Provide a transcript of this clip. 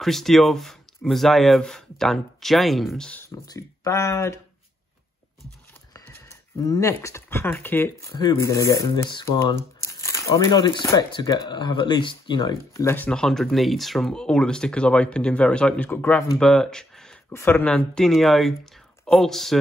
Christiov, Musayev, Dan James. Not too bad. Next packet, who are we going to get in this one? I mean, I'd expect to have at least, you know, less than 100 needs from all of the stickers I've opened in various openings. Got Gravenberch, Fernandinho, Olsen.